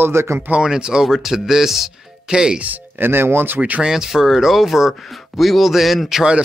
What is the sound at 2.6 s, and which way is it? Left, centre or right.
Speech, right.